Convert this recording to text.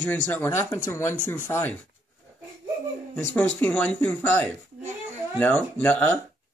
What happened to 1 through 5? It's supposed to be 1 through 5. No? Nuh-uh.